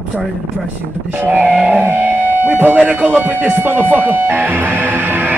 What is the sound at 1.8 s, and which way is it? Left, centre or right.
Music, right.